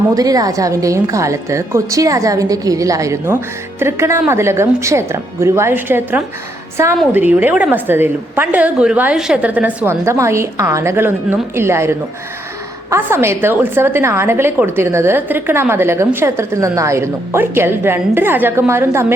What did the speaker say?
സാമൂതിരി രാജാവിന്റെയും കാലത്ത് കൊച്ചി രാജാവിന്റെ കീഴിലായിരുന്നു തൃക്കണാമതിലകം ക്ഷേത്രം. ഗുരുവായൂർ ക്ഷേത്രം സാമൂതിരിയുടെ ഉടമസ്ഥതയിലും. പണ്ട് ഗുരുവായൂർ ക്ഷേത്രത്തിന് സ്വന്തമായി ആനകളൊന്നും ഇല്ലായിരുന്നു. ആ സമയത്ത് ഉത്സവത്തിന് ആനകളെ കൊടുത്തിരുന്നത് തൃക്കണാമതിലകം ക്ഷേത്രത്തിൽ നിന്നായിരുന്നു. ഒരിക്കൽ രണ്ട് രാജാക്കന്മാരും തമ്മിൽ